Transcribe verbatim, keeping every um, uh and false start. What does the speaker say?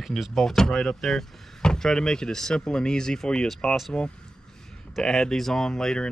You can just bolt it right up there. Try to make it as simple and easy for you as possible to add these on later.